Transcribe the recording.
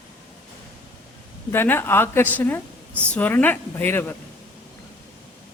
தன ஆகர்ஷண ஸ்வர்ண பைரவர்.